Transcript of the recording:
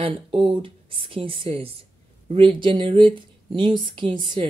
And old skin cells, regenerate new skin cells.